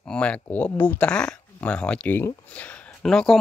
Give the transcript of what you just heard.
mà của bưu tá mà họ chuyển. Nó có.